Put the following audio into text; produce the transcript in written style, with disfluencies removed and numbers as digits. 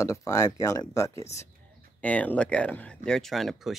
The 5-gallon buckets. And look at them. They're trying to push.